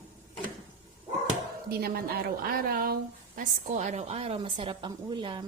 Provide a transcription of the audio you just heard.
Di naman araw-araw. Pasko, araw-araw, masarap ang ulam.